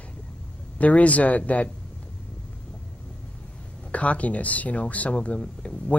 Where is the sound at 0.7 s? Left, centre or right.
Left.